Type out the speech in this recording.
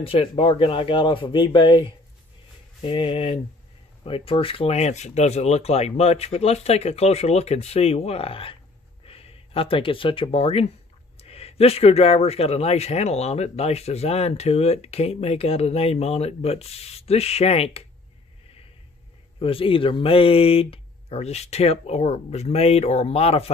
Cent bargain I got off of eBay, and at first glance it doesn't look like much, but let's take a closer look and see why I think it's such a bargain. This screwdriver's got a nice handle on it, nice design to it. Can't make out a name on it, but this shank was either made, or this tip, or it was made or modified.